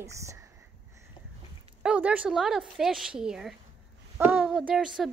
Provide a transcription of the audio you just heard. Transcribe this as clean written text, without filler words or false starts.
Oh, there's a lot of fish here. Oh, there's a